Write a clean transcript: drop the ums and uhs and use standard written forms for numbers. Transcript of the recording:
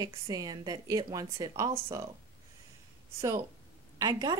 Kicks in that it wants it also. So I got